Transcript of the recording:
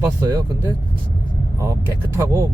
봤어요. 근데 깨끗하고.